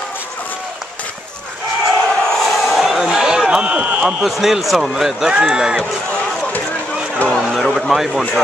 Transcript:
Hampus Nilsson räddar friläget från Robert Majborn, tror jag.